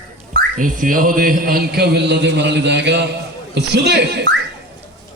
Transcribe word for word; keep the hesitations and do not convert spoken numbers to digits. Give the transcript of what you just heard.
S, ಯಾವುದೇ ಅಂಕವಿಲ್ಲದೆ ಮರಳಿದಾಗ ಸುದೀಪ್.